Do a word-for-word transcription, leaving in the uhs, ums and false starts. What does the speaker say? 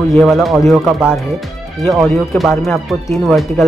ये वाला ऑडियो का बार है। ये ऑडियो के बार में आपको तीन वर्टिकल।